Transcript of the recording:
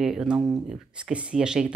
Eu esqueci, achei que